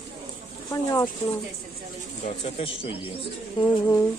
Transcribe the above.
Понятно. Да, це те, що є. Угу.